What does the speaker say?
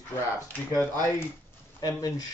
Drafts because I am in.